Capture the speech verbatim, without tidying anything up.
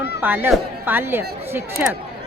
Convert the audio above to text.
पालक, पाल्य, शिक्षक.